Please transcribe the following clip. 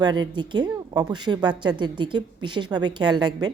দিকে, অবশ্যই বাচ্চাদের দিকে বিশেষভাবে খেয়াল রাখবেন।